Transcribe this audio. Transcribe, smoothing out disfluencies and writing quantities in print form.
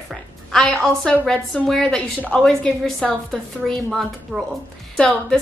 I also read somewhere that you should always give yourself the 3-month rule. So this